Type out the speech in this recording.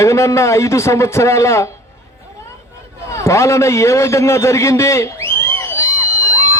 జగనన్న 5 సంవత్సరాల పాలన ఏ విధంగా జరిగింది?